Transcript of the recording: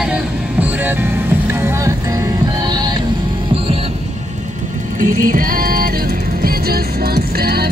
Boot up, my heart go boot up, beat-da-do, it just won't stop.